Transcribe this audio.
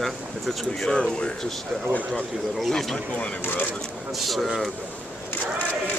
If it's confirmed, it's just, I want to talk to you though. Don't leave me. I'm not going anywhere. It's,